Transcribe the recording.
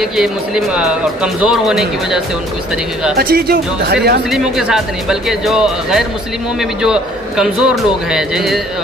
कि मुस्लिम और कमज़ोर होने की वजह से उनको इस तरीके का। अच्छा, ये जो सिर्फ मुस्लिमों के साथ नहीं बल्कि जो गैर मुस्लिमों में भी जो कमज़ोर लोग हैं,